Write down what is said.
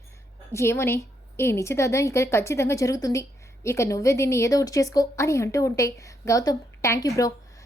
ఏమోనే, ఈ నిశ్చితార్థం ఇక ఖచ్చితంగా జరుగుతుంది, ఇక నువ్వే దీన్ని ఏదో ఒకటి చేసుకో అని అంటూ ఉంటే గౌతమ్ thank you bro.